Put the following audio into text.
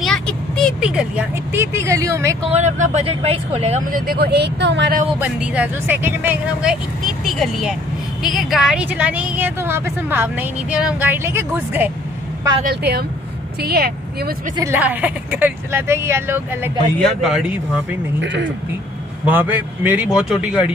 यहाँ इतनी इतनी गलियां, इतनी इतनी गलियों में कौन अपना बजट वाइज खोलेगा मुझे देखो। एक तो हमारा वो बंदी था, जो सेकंड में हम गए, इतनी इतनी गली है, ठीक है, गाड़ी चलाने की है तो वहाँ पे संभावना ही नहीं थी और हम गाड़ी लेके घुस गए, पागल थे हम, ठीक है। ये मुझ पे चिल्ला रहा है गाड़ी चलाते हैं कि यार लोग अलग गाड़ी भैया गाड़ी वहाँ पे नहीं चल सकती, वहाँ पे मेरी बहुत छोटी गाड़ी।